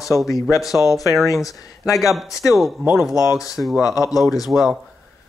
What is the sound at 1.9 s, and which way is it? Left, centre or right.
Speech, centre.